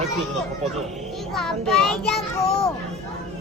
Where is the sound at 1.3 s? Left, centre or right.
Centre.